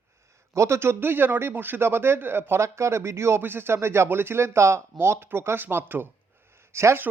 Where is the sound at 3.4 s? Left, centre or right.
Right.